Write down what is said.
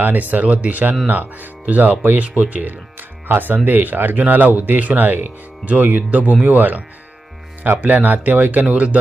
आणि सर्व दिशांना तुझा अपयश पोचेल. हा संदेश अर्जुनाला उद्देशून आहे, जो युद्धभूमीवर आपल्या नातेवाईकांविरुद्ध.